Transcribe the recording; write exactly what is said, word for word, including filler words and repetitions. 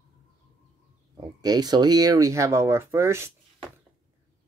Okay, so here we have our first.